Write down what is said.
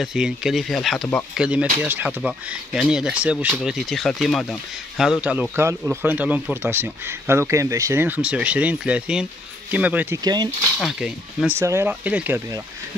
30، كاين اللي فيها الحطبه، كاين اللي ما فيهاش الحطبه، يعني على حساب واش بغيتي تي خالتي مدام. هذو تاع local والاخرين تاع l'importation. هذو كاين ب 20، 25، 30، كيما بغيتي كاين، كاين من الصغيرة إلى الكبيرة.